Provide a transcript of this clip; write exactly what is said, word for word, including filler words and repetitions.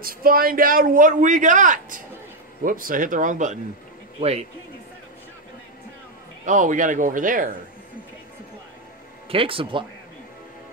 Let's find out what we got. Whoops, I hit the wrong button. Wait. Oh, we gotta go over there. Cake supply.